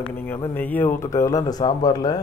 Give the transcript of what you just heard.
அதுக்கு நீங்கள் வந்து நெய்யை ஊற்ற தேவையில்ல. அந்த சாம்பாரில்.